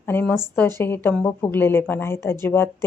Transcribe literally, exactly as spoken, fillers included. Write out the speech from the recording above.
आणि मस्त असे हे टंब फुगलेले पण आहेत, अजिबात ते.